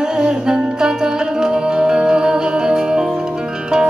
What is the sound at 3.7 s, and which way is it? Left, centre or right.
Zither, centre.